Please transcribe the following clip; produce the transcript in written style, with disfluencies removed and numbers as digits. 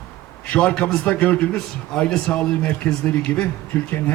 Şu arkamızda gördüğünüz aile sağlığı merkezleri gibi Türkiye'nin